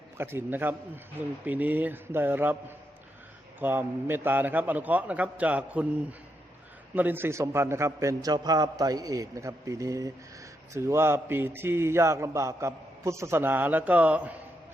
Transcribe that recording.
กฐินนะครับซึ่งปีนี้ได้รับ ความเมตตานะครับ อนุเคราะห์นะครับจากคุณ นรินทร์ศรีสมพันธ์นะครับ เป็นเจ้าภาพไตรเอกนะครับ ปีนี้ ถือว่าปีที่ยากลำบากกับพุทธศาสนาและก็